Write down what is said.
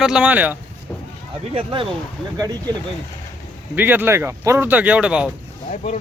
माल या? अभि घेतलाय भाऊ, एक गाडी केली पहिले. बी घेतलाय का? परवडतं का एवढ्या भावात? काय?